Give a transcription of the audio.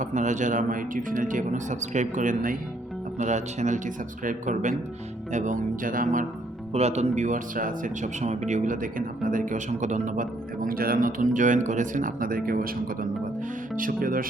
আপনারা যারা আমার ইউটিউব চ্যানেলটি এখনও সাবস্ক্রাইব করেন নাই, আপনারা চ্যানেলটি সাবস্ক্রাইব করবেন এবং যারা আমার পুরাতন ভিউয়ার্সরা আছেন, সবসময় ভিডিওগুলো দেখেন, আপনাদেরকে অসংখ্য ধন্যবাদ এবং যারা নতুন জয়েন করেছেন আপনাদেরকেও অসংখ্য ধন্যবাদ। সুপ্রিয় দর্শক।